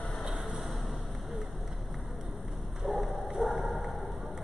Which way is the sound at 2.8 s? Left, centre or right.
Centre.